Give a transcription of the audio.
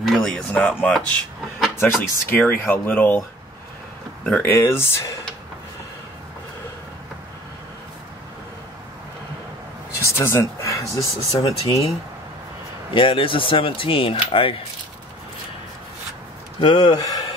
Really is not much. It's actually scary how little there is. It just doesn't, is this a 17? Yeah, it is a 17.